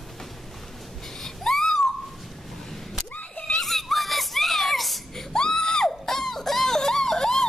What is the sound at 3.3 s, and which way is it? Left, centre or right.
Screaming, left.